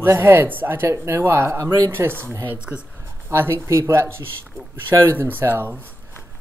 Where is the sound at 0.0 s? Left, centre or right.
Right.